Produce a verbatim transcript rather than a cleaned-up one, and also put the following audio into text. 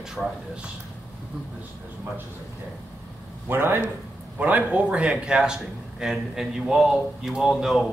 Try this, this as much as I can. When I'm when I'm overhand casting, and, and you all you all know.